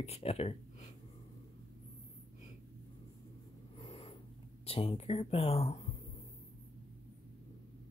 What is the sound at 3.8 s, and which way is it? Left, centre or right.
Dog, left.